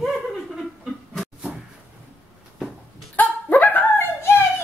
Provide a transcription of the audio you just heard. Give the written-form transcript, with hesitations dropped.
Oh, we're back online! Yay!